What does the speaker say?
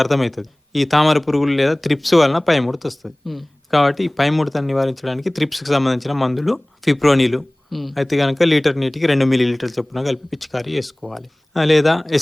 అర్థమవుతుంది. ఈ తామర పురుగులు లేదా త్రిప్స్ వలన పై ముడత వస్తుంది. కాబట్టి ఈ పై ముడతను నివారించడానికి త్రిప్స్కి సంబంధించిన మందులు ఫిప్రోనిలు అయితే కనుక లీటర్ నీటికి 2 మిల్లీ లీటర్ల చొప్పున కలిపి పిచికారీ చేసుకోవాలి. లేదా.